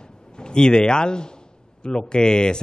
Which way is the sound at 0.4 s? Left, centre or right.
Left.